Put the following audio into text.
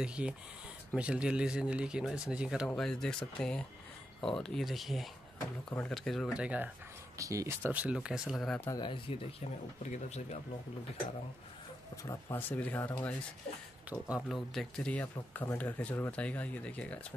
देखिए मैं जल्दी जल्दी से अंजलि की इनवाइट स्निचिंग कर रहा हूँ गाइस, देख सकते हैं। और ये देखिए आप लोग कमेंट करके ज़रूर बताइएगा कि इस तरफ से लोग कैसा लग रहा था गाइस। ये देखिए मैं ऊपर की तरफ से भी आप लोगों को लोग दिखा रहा हूँ और थोड़ा पास से भी दिखा रहा हूँ गाइस। तो आप लोग देखते रहिए, आप लोग कमेंट करके ज़रूर बताइएगा। ये देखिए गाइस।